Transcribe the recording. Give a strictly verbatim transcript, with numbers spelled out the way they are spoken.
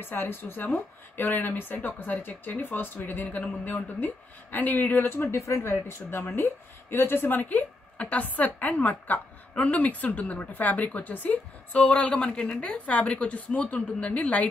శారీస్ చూసాము. ఎవరైనా మిస్ అంటే ఒక్కసారి చెక్ చేయండి. ఫస్ట్ వీడియో దీనికన్నా ముందే ఉంటుంది. అండ్ ఈ వీడియోలో వచ్చి మనం డిఫరెంట్ వెరైటీస్ చూద్దామండి. ఇది వచ్చేసి మనకి టస్సర్ అండ్ మట్కా రెండు మిక్స్ ఉంటుంది అనమాట ఫ్యాబ్రిక్ వచ్చేసి. సో ఓవరాల్గా మనకి ఏంటంటే ఫ్యాబ్రిక్ వచ్చి స్మూత్ ఉంటుందండి, లైట్.